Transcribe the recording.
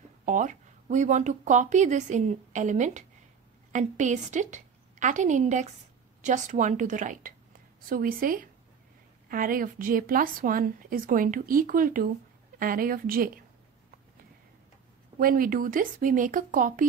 Or we want to copy this element and paste it at an index just one to the right. So we say array of j plus 1 is going to equal to array of j. When we do this, we make a copy.